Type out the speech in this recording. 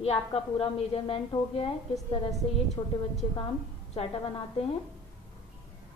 ये आपका पूरा मेजरमेंट हो गया है, किस तरह से ये छोटे बच्चे का हम स्वेटर बनाते हैं।